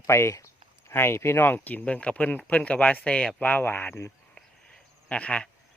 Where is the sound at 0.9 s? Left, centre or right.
Left.